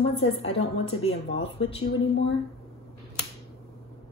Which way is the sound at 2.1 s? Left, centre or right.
Left.